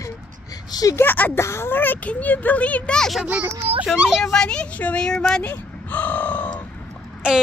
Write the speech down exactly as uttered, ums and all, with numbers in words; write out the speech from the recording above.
She got a dollar. Can you believe that? Show me, the, show me your money. Show me your money.